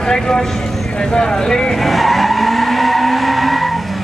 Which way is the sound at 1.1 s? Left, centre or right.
Centre.